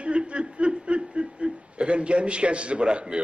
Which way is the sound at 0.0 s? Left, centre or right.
Right.